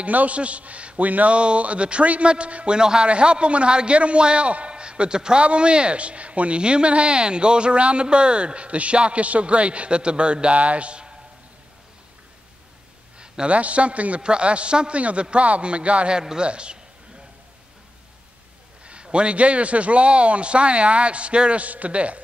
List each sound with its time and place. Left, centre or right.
0.0 s speech: right
1.3 s a man's voice: right
13.5 s a man's voice: right
18.9 s speech: right